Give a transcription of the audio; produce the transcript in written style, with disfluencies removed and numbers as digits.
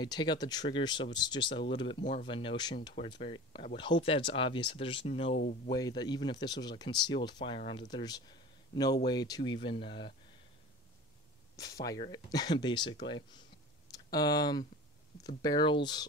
I take out the trigger so it's just a little bit more of a notion to where it's very, I would hope that it's obvious that there's no way that even if this was a concealed firearm, that there's no way to even fire it, basically. The barrels